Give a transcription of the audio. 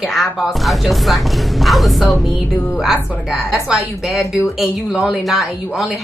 Eyeballs out your socket. I was so mean, dude. I swear to God. That's why you bad built and you lonely now, and you only